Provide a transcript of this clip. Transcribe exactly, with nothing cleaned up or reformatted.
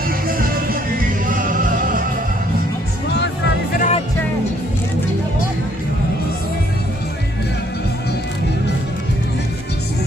Pozdrav iz Rače!